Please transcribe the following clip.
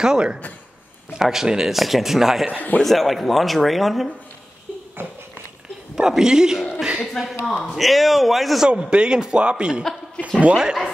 Color. Actually, it is. I can't deny it. What is that, like lingerie on him? Puppy. It's my thong. Ew, why is it so big and floppy? What?